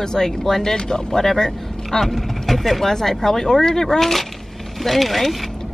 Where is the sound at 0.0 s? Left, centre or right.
Centre.